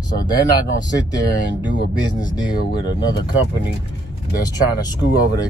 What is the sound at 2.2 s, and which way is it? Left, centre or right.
Speech, centre.